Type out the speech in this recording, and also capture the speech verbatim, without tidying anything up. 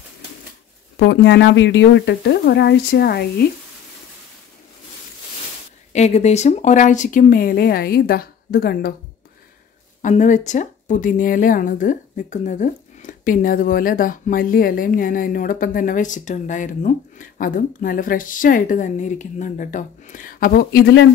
അപ്പോൾ ഞാൻ ആ വീഡിയോ ഇട്ടിട്ട് ഒരാഴ്ചയായി, ഏകദേശം ഒരാഴ്ചയ്ക്കും മേലെയായി. ഇതാ ഇത് കണ്ടോ, അന്ന് വെച്ച പുതിനയിലയാണിത് നിൽക്കുന്നത്. പിന്നെ അതുപോലെ ദാ മല്ലിയിലയും ഞാൻ അതിനോടൊപ്പം തന്നെ വെച്ചിട്ടുണ്ടായിരുന്നു. അതും നല്ല ഫ്രഷായിട്ട് തന്നെ ഇരിക്കുന്നുണ്ട് കേട്ടോ. അപ്പോൾ ഇതിൽ.